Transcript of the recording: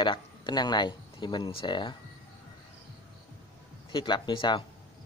Đặt tính năng này thì mình sẽ thiết lập như sau.